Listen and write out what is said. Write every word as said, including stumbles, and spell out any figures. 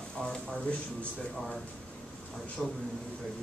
Are, are issues that our, our children and youth are